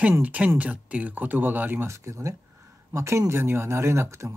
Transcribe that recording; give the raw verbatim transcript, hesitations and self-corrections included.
賢、賢者っていう言葉がありますけどね。まあ、賢者にはなれなくても。